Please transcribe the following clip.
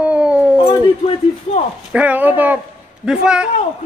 On the 24. Yeah, over before.